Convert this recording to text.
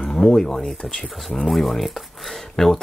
Muy bonito, chicos, muy bonito. Me gusta.